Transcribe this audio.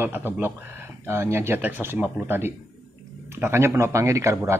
Atau bloknya ZX 150 tadi. Makanya penopangnya di karburator.